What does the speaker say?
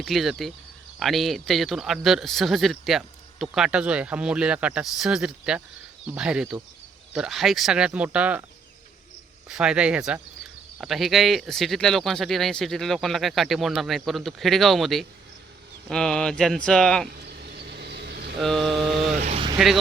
फेकली जाते आणि त्याच्यातून अद्दर सहजरित्या तो काटा जो आहे हा मोडलेला काटा सहजरित्या बाहेर येतो. तर हा एक सगळ्यात मोठा फायदा आहे ह्याचा. आता हे काही सिटीतल्या लोकांसाठी नाही, सिटीतल्या लोकांना काही काटे मोडणार नाहीत, परंतु खेडेगावामध्ये ज्यांचा खेडेगाव.